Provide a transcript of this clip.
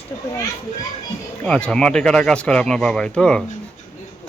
করে আইছি। আচ্ছা, মাটি কাটা কাজ করে আপনার বাবাই তো?